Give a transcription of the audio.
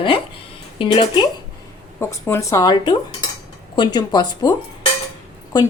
ఇందులోకి ఒక spoon salt, కొంచెం పసుపు, కొంచెం.